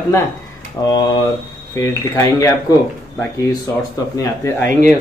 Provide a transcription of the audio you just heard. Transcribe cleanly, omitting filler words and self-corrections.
अपना, और फिर दिखाएंगे आपको। बाकी शॉर्ट्स तो अपने आते आएंगे।